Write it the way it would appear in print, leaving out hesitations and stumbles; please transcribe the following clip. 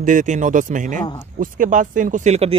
दे देती हैं 9-10 महीने, हाँ। उसके बाद से इनको सेल कर दिया।